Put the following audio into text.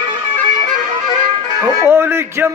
Oğlu.